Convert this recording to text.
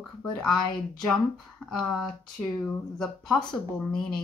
But I jump to the possible meaning.